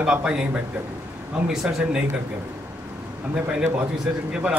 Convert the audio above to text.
बापा यहीं बैठते अभी हम विसर्जन नहीं करते अभी। हमने पहले बहुत विसर्जन किया, पर।